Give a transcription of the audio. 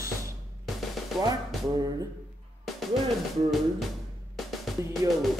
Black bird, red bird, yellow.